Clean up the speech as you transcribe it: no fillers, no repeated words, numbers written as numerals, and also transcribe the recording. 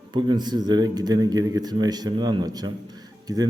Bugün sizlere gideni geri getirme işlemini anlatacağım. Gideni